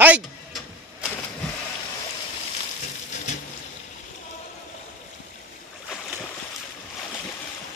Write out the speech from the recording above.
Hai.